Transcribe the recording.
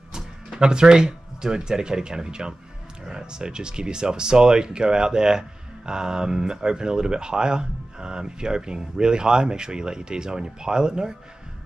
Number three, do a dedicated canopy jump. All right, so just give yourself a solo. You can go out there, open a little bit higher. If you're opening really high, make sure you let your DZO and your pilot know.